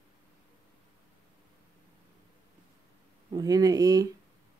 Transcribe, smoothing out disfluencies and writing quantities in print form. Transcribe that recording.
وهنا إيه؟